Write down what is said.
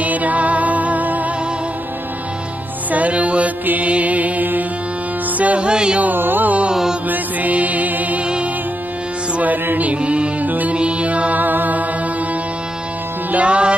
सर्व के सहयोग से स्वर्णिम दुनिया।